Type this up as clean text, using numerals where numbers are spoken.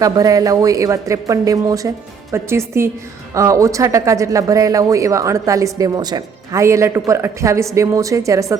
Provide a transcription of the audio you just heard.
ભરાયેલા હોય એવા 53 ડેમો છે. 25થી ઓછા ટકા જેટલા ભરાયેલા હોય એવા 48 ડેમો છે. હાઈ એલર્ટ ઉપર 28 ડેમો છે, જ્યારે